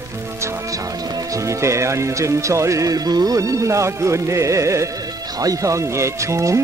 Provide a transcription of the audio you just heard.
차창에 기대 앉은 젊은 나그네 타향의.